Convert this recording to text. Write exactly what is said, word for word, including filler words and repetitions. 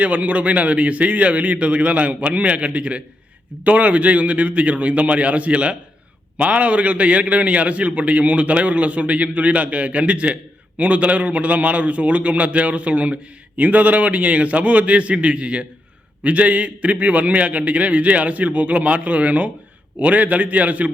வன்கொடுமை அதை நீங்கள் செய்தியாக வெளியிட்டதுக்கு தான் நான் வன்மையாக கண்டிக்கிறேன். இதோட விஜய் வந்து நிறுத்திக்கிறணும் இந்த மாதிரி அரசியலை. மாணவர்கள்ட்ட ஏற்கனவே நீங்கள் அரசியல் பண்ணுறீங்க, மூணு தலைவர்களை சொல்கிறீங்கன்னு சொல்லி நான் க கண்டித்தேன். மூணு தலைவர்கள் மட்டும்தான் மாணவர்கள் சொ- ஒழுக்கம்னா தேவர் சொல்லணும்னு. இந்த தடவை நீங்கள் எங்கள் சமூகத்தையே சீண்டி வைக்கீங்க. விஜய் திருப்பி வன்மையாக கண்டிக்கிறேன். விஜய் அரசியல் போக்கில் மாற்றம் வேணும். ஒரே தலித்திய அரசியல்.